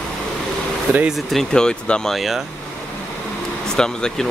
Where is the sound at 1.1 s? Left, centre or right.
Centre.